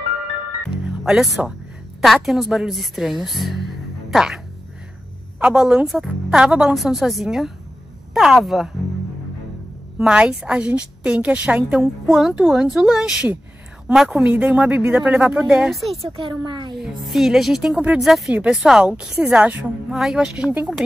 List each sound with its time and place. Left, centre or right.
1.0 s a woman's voice: centre
5.4 s a woman's voice: centre
9.9 s a woman's voice: centre
16.2 s speech: centre
16.7 s a woman's voice: centre